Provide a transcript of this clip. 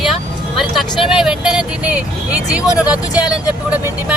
మరి తక్షణమే వెంటనే దీన్ని ఈ జీవోను రద్దు చేయాలని చెప్పి కూడా మేము డిమాండ్.